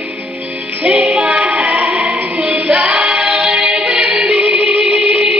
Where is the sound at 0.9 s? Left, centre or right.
Right.